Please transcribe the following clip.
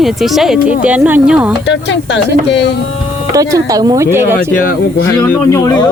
Yawm txiv saib yawm txiv tias noj nyog. Rau cheej tawm mus ces